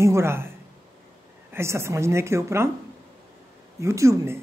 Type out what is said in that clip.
हो रहा है। ऐसा समझने के उपरांत यूट्यूब ने।